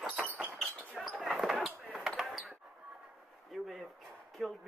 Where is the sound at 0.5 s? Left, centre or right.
Centre.